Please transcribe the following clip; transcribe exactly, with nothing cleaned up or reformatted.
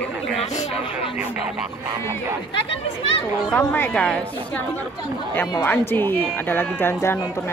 Tuh ramai guys. Yang bawa anjing, ada lagi jalan-jalan untuk.